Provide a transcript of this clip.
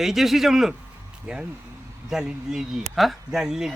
લઈ જશે જમનું. યાર, જાલી લેજે. હા? જાલી લેજે.